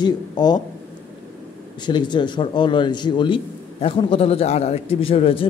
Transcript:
অ, সে লিখেছে অ লয় ঋষি অলি। এখন কথা হলো যে আরেকটি বিষয় রয়েছে।